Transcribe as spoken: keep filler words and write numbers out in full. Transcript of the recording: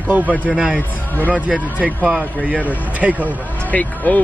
Over tonight. We're not here to take part, we're here to take over. Take over.